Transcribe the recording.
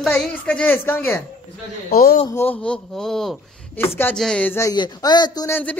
भाई इसका जहेज कहाँ गया? ओ हो, इसका जहेज है ये। ओए तूने।